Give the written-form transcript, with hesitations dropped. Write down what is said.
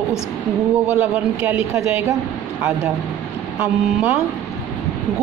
वो वाला वर्ण क्या लिखा जाएगा? आधा। अम्मा।